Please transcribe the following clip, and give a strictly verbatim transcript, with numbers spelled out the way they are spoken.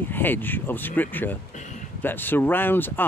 Hedge of Scripture that surrounds